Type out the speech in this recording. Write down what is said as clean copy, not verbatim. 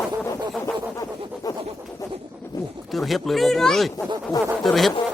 โอ้ เตอร์เห็บเลยបងប្អូនអើយ អូ เตอร์เห็บ